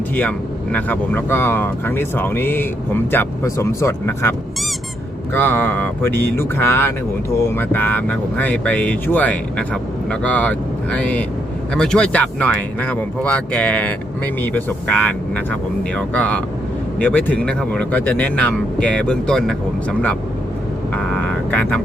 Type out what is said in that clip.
เทียมนะครับผมแล้วก็ครั้งที่สองนี้ผมจับผสมสดนะครับ ก็พอดีลูกค้านะผมโทรมาตามนะผมให้ไปช่วยนะครับ แล้วก็ให้มาช่วยจับหน่อยนะครับผมเพราะว่าแกไม่มีประสบการณ์นะครับผมเดี๋ยวไปถึงนะครับผมแล้วก็จะแนะนำแกเบื้องต้นนะครับผมสำหรับ การทำ